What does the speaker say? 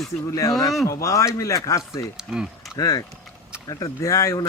বলে ওরা সবাই মিলে খাচ্ছে। হ্যাঁ, একটা দেয়।